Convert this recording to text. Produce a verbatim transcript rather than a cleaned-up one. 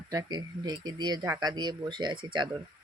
টাকে ঢেকে দিয়ে ঢাকা দিয়ে বসে আছি চাদর।